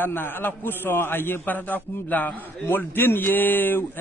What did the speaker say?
Na Ala kosɔn a ye baarada kun bila mɔliden ye.